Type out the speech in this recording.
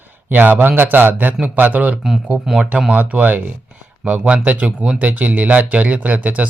या अभंगाचा आध्यात्मिक पातळीवर खूप मोठं महत्त्व आहे. भगवंताचे गुण, त्याची लीला, चरित्र, त्याचं.